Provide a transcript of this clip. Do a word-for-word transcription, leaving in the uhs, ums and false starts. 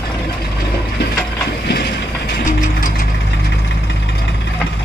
(no speech)